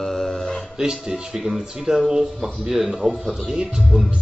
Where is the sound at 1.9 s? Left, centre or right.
Right.